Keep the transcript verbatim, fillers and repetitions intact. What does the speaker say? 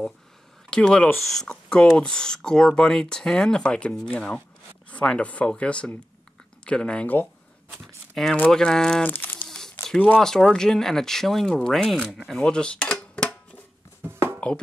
Cute little gold Scorbunny tin, if I can, you know, find a focus and get an angle. And we're looking at two Lost Origin and a Chilling Reign. And we'll just open.